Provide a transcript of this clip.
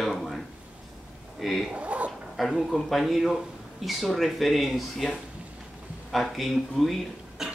Mal. Algún compañero hizo referencia a que incluir